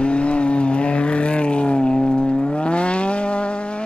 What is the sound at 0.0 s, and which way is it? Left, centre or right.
Vehicle, left.